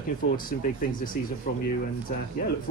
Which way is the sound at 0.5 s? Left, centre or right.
Left.